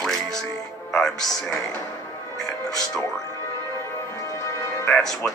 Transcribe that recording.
Crazy. I'm sane. End of story. That's what.